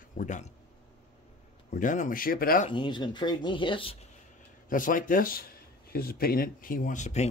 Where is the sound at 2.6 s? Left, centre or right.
Centre.